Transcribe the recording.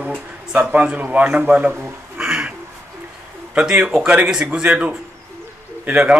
సర్పంచులు, వార్డు మెంబర్లకు ప్రతి ఒక్కరికి సిగ్గుచేటు. ఇలా.